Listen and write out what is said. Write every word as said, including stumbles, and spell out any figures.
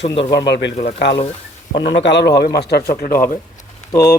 সুন্দর ফর্মাল বেল্টগুলো, কালো, অন্যান্য কালারও হবে, মাস্টার চকলেটও হবে। তো।